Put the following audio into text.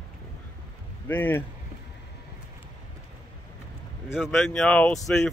Then just letting y'all see.